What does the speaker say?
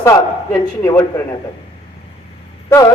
प्रसाद यांची निवड करण्यात आली. तर.